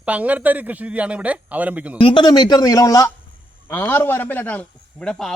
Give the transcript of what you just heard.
അപ്പം അങ്ങനത്തെ ഒരു കൃഷി രീതിയാണ് ഇവിടെ അവലംബിക്കുന്നത്. 80 മീറ്റർ നീളമുള്ള 6 വരമ്പിലായിട്ടാണ് ഇവിടെ.